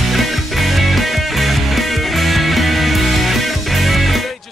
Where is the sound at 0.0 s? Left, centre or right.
Centre.